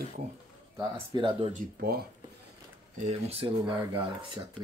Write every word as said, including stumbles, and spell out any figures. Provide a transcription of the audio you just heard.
Tá? Aspirador de pó, é, um celular Galaxy A três.